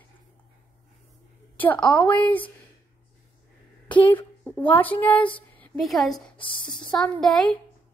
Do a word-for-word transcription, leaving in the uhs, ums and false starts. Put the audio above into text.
To always keep watching us, because someday.